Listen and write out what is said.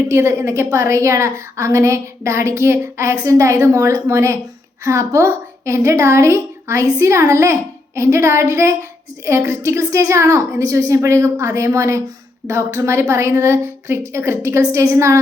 കിട്ടിയത് എന്നൊക്കെ പറയുകയാണ്. അങ്ങനെ ഡാഡിക്ക് ആക്സിഡൻ്റ് ആയത് മോനെ. അപ്പോൾ എൻ്റെ ഡാഡി ICUലാണല്ലേ? എൻ്റെ ഡാഡിയുടെ ക്രിട്ടിക്കൽ സ്റ്റേജ് ആണോ എന്ന് ചോദിച്ചപ്പോഴേക്കും അതേ മോനെ, ഡോക്ടർമാർ പറയുന്നത് ക്രിട്ടിക്കൽ സ്റ്റേജ് എന്നാണ്.